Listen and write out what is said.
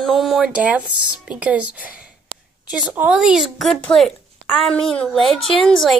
No more deaths because just all these good players, I mean legends like.